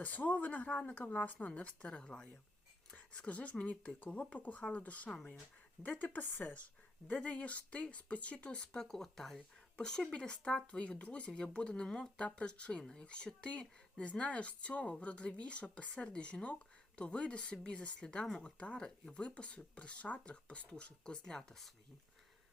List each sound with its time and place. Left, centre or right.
0.0 s speech: left
8.9 s speech: centre